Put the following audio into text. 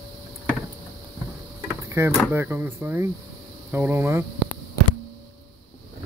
The cabinet back on this thing. Hold on up.